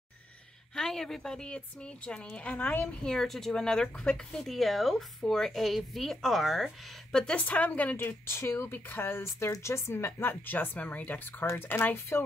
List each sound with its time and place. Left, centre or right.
0.7 s a woman's voice: centre
7.1 s speech: centre
7.3 s a woman's voice: left
8.4 s speech: left
9.6 s speech: left